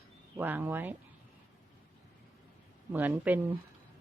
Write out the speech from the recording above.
วางไว้ เหมือนเป็น